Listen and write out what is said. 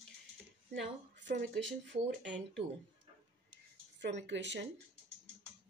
Now from equation 4 and 2, from equation